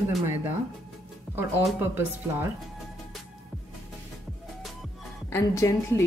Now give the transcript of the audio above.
The maida or all-purpose flour and gently